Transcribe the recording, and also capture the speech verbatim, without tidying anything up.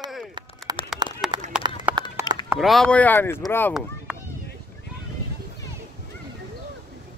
Bravo, Ianis, bravo!